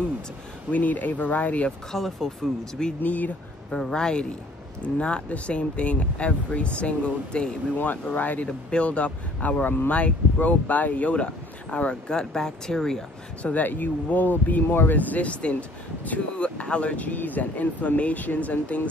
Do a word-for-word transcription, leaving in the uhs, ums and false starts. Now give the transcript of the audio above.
Foods. We need a variety of colorful foods. We need variety, not the same thing every single day. We want variety to build up our microbiota, our gut bacteria, so that you will be more resistant to allergies and inflammations and things.